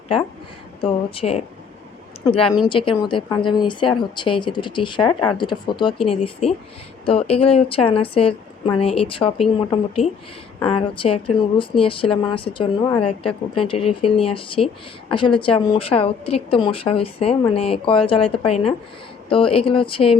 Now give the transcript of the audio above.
একটা। তো হচ্ছে গ্রামীণ চেকের মধ্যে পাঞ্জাবি নিছি, আর হচ্ছে এই যে দুটো টি শার্ট আর দুটো ফতুয়া কিনে দিছি। তো এগুলোই হচ্ছে আনাসের মানে ঈদ শপিং মোটামুটি। আর হচ্ছে একটা নুডলস নিয়ে আসছিলাম আনাসের জন্য, আর একটা গুড নাইটের রিফিল নিয়ে আসছি। আসলে যা মশা, অতিরিক্ত মশা হয়েছে, মানে কয়েল জ্বালাইতে পারি না। তো এগুলো হচ্ছে।